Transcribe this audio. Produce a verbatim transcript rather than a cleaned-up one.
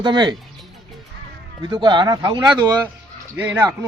તમે બીજું કોઈ આના થાવું ના દો, જે એના હકનું.